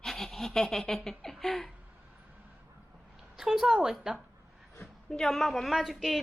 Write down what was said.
청소하고 있어. 이제 엄마 맘마 줄게.